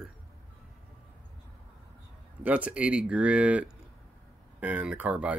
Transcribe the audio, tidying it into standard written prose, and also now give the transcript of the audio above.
That's 80 grit and the carbide.